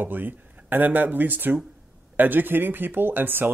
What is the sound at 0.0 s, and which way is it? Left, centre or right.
Speech, right.